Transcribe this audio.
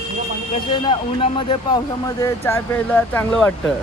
कसे ना, उन्हामध्ये पावसामध्ये चाय प्यायला चांगलं वाटतं.